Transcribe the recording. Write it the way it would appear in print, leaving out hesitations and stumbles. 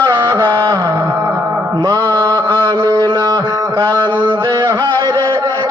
মা আমিনা কান্দে হায়রে।